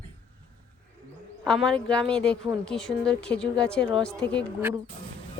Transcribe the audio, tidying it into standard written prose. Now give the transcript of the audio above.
আমার গ্রামে দেখুন কি সুন্দর খেজুর গাছের রস থেকে গুড়।